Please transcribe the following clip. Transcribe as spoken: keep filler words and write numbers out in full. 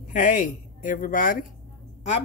Hey, everybody. I